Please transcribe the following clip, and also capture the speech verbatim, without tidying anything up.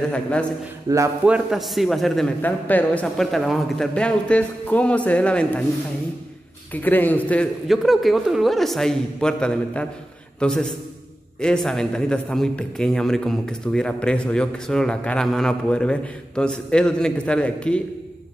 Esa clase. La puerta sí va a ser de metal, pero esa puerta la vamos a quitar. Vean ustedes cómo se ve la ventanita ahí. ¿Qué creen ustedes? Yo creo que en otros lugares hay puerta de metal. Entonces, esa ventanita está muy pequeña, hombre, como que estuviera preso yo, que solo la cara me van a poder ver. Entonces, eso tiene que estar de aquí.